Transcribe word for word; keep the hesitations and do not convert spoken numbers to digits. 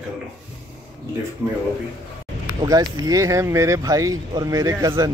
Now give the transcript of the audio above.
कर लो, लिफ्ट में हो अभी। तो गाइस ये हैं मेरे भाई और मेरे कज़न।